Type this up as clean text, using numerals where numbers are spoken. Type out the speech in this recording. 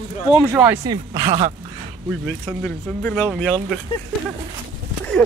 Bomj Aysim. Uy, блядь, söndürün, söndürün oğlum, yandıq.